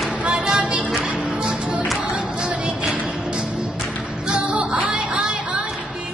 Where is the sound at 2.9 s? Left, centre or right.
Right.